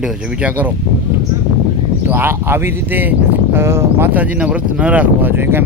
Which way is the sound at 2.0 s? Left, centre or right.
Right.